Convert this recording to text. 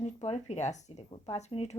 Minute পরে ফিরে আসছি। দেখুন 5 মিনিট।